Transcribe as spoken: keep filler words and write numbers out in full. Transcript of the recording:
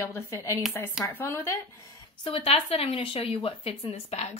Able to fit any size smartphone with it. So with that said, I'm gonna show you what fits in this bag.